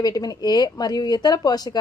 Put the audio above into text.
Vitamin A మరియు ఇతర పోషకాలు.